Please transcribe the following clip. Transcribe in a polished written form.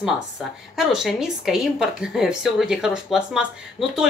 Пластмасса. Хорошая миска, импортная, все вроде хороший пластмасс, но только